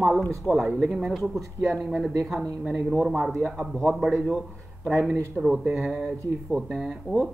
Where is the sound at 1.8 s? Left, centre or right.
Centre.